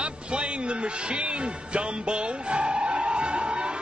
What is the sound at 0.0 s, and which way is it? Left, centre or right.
Music, right.